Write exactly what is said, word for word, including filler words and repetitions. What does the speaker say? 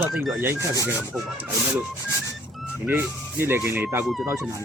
တော့သိပြီးတော့အရင်ခက်ခဲခဲတော့မဟုတ်ပါဘူး။ဒါပေမဲ့လို့ဒီနေ့နေ့လယ်ခင်းလေးတာကိုကျွန်တော်ချင်တာ။